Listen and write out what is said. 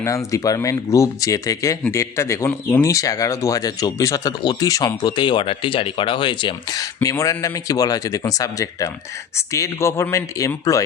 Finance department, group J থেকে। ডেটটা দেখুন, 19/11/2024, অর্থাৎ অতি সম্প্রতি এই অর্ডারটি জারি করা হয়েছে। মেমোরান্ডামে কি বলা হয়েছে দেখুন, সাবজেক্টটা state government employ.